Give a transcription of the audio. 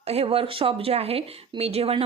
हे workshop जे आहे मी जेव्हा.